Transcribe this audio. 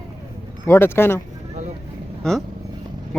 घोड्याचं काय नाव? हां.